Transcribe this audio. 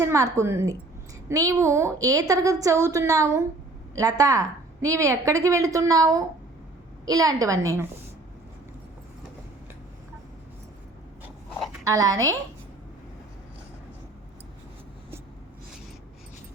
Mark ఉంది. నీవు ఏ తరగతి చదువుతున్నావు? లత, నీవు ఎక్కడికి వెళుతున్నావు? ఇలాంటివన్నీ నేను. అలానే.